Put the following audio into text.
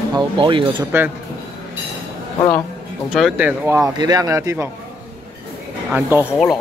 好，保完就出兵，好啦，同出去訂，哇，幾靚嘅地方，硬到可樂。